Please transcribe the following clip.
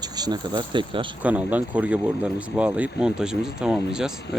Çıkışına kadar tekrar kanaldan korge borularımızı bağlayıp montajımızı tamamlayacağız. Ve